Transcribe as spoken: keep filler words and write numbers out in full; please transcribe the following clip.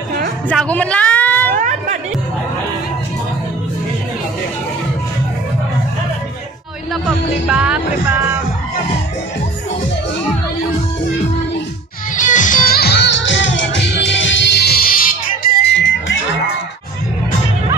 जागौमोनलां। इतना पब्लिक, बाप रे बाप।